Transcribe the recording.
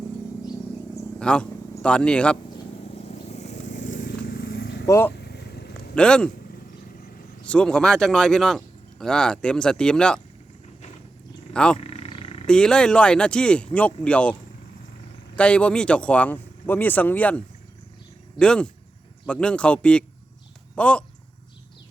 เอาตอนนี้ครับ โป๊ะ ดึง ซูมเข้ามาจังหน่อยพี่น้องเต็ม steam แล้ว เอา ตีเลย100 นาทียกเดียว ไก่บ่มีเจ้าของบ่มีสังเวียน ดึง บักหนึ่งเข่าปีก โป๊ะ